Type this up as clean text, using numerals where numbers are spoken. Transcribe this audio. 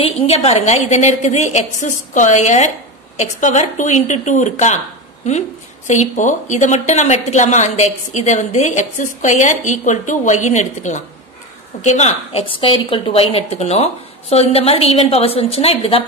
இங்க பாருங்க, இது என்ன இருக்குது? X square x power 2 into 2 இருக்கா? ஸோ இப்போ இதை மட்டும் நம்ம எடுத்துக்கலாமா? இந்த எக்ஸ் இதை வந்து X square equal to ஒய்ன்னு எடுத்துக்கலாம். ஓகேவா? X square equal to ஒய்ன்னு எடுத்துக்கணும். ஸோ இந்த மாதிரி ஈவன் பவர்ஸ் வந்துச்சுன்னா இப்படிதான்.